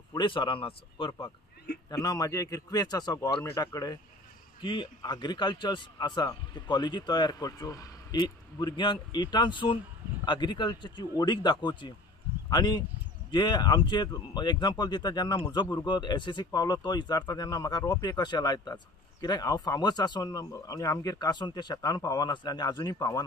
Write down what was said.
फुडें सरना करपाक. तेन्ना म्हाजें एक रिक्वेस्ट आसा गोवोरमेंटा कडेन की एग्रीकल्चर्स आसा त्यो कॉलेजी तयार करच्यो, भुरग्यांक एटानसून एग्रीकल्चरची ओडीक दाखोवची. आनी जे आमचे एग्जाम्पल दिता, जेन्ना म्हजो भुरगो SSCक पावलो तो विचारता तेन्ना म्हाका रोंपे कशे लायतात, कित्याक हांव फार्मर्स आसून आनी आमगेर कासून ते शेतान पावनासले आनी आजुनूय पावना.